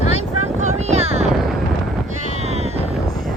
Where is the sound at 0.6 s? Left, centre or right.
Right.